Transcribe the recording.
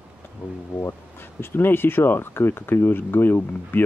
Вот. Значит, у меня есть еще, как я говорил,